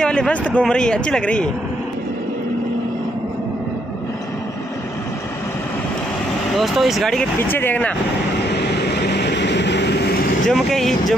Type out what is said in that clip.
वाली मस्त घूम रही है, अच्छी लग रही है। दोस्तों इस गाड़ी के पीछे देखना, जुम के ही।